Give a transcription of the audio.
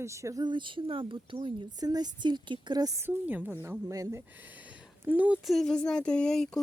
Величина бутонів, це настільки красуня вона в мене. Ну, це, ви знаєте, я її коли.